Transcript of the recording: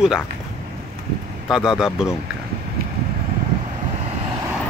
Buraco. Tá dada a bronca.